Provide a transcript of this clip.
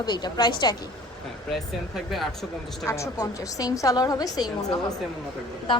এটা প্রাইসটা কি? হ্যাঁ, প্রাইস সেম থাকবে 850 টাকা। 850, সেম সালোয়ার হবে, সেম ওড়না হবে। সেম ওড়না থাকবে। দাম।